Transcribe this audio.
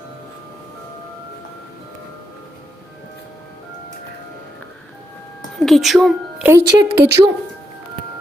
Geçiyorum. Ey chat, geçiyorum.